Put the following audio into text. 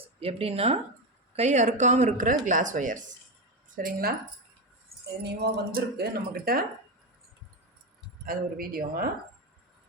எப்படின்னா கை அறுக்காமல் இருக்கிற class wires, சரிங்களா? இது நியூவாக வந்திருக்கு நம்மக்கிட்ட. அது ஒரு வீடியோங்க.